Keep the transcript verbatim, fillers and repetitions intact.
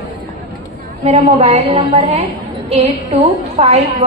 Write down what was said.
मेरा mobile number है eight to five.